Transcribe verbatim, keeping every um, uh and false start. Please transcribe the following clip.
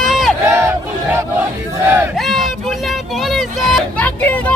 ഏ പുല്ല പോലീസ്.